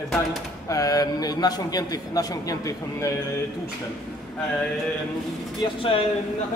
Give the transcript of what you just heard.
Dań nasiągniętych tłuszczem. Jeszcze na